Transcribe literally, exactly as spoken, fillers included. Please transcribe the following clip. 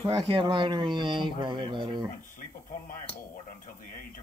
Crackhead lighter, yay, crackhead lighter. And sleep upon my hoard until the age of.